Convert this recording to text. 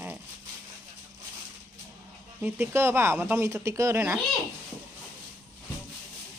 มีสติกเกอร์เปล่า มันต้องมีสติกเกอร์ด้วยนะ นี่